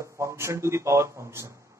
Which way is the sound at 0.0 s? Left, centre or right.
Right.